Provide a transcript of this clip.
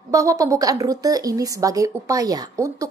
Bahwa pembukaan rute ini sebagai upaya untuk